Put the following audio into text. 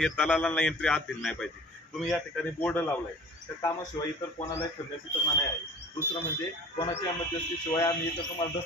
हे दलालांना एंट्री आत दिली नाही पाहिजे. तुम्ही या ठिकाणी बोर्ड लावलाय, त्या कामाशिवाय इतर कोणालाही फिरण्याची तर मनाई आहे. दुसरं म्हणजे कोणाच्या मध्यस्थीशिवाय आम्ही इथं तुम्हाला.